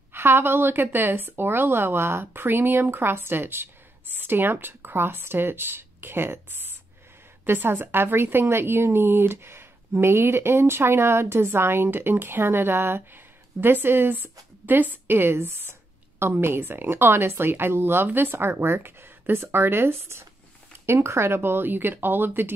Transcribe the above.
Have a look at this Oraloa Premium Cross Stitch Stamped Cross Stitch Kits. This has everything that you need, made in China, designed in Canada. This is amazing. Honestly, I love this artwork. This artist, incredible. You get all of the